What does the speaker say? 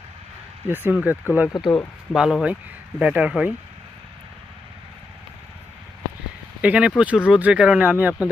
যে সিম ক্ষেতগুলো কত ভালো হয়, বেটার হয়। এখানে প্রচুর রোদ্রের কারণে আমি আপনাদের।